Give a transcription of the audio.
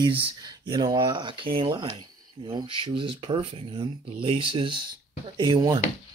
You know, I can't lie. You know, shoes is perfect, man. The laces are A1.